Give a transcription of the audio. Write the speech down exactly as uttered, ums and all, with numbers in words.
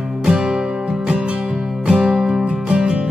(no speech)